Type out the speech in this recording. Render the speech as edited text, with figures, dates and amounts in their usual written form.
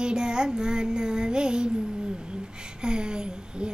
ಮನವೇ ನೀನು.